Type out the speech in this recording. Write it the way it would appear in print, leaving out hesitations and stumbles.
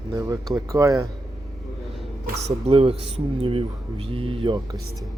Не викликає особливих сумнівів в її якості.